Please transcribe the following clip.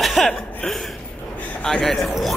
Alright, guys.